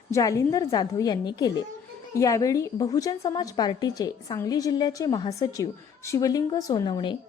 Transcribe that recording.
जालिंदर जाधव यांनी केले. यावेळी बहुजन समाज पार्टीचे सांगली जिल्ह्याचे महासचिव शिवलिंग सोनवणे.